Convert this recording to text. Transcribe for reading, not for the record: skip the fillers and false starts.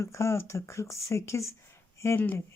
46, 48, 50.